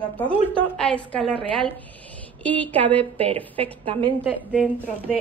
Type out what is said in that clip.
Gato adulto a escala real y cabe perfectamente dentro de